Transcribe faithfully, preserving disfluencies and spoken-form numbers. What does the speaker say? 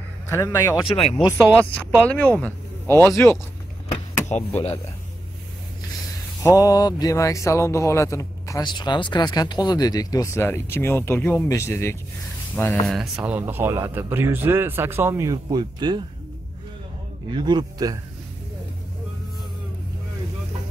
Qilinmagan, ochilmagan. Most ovozi chiqib qoldimi, yo'qmi? Ovoz yo'q. Xo'p bo'ladi. Xo'p, demak, salonda holatini tanishib chiqamiz. Kraskani toza dedik, do'stlar. ikki ming o'n to'rtga o'n besh dedik. Mana salonda holati. bir yuz sakson ming yurib qo'yibdi. Yuguribdi.